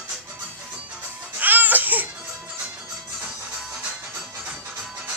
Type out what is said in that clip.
(no speech)